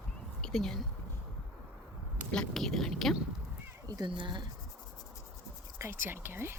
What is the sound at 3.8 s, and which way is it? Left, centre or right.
Speech, right.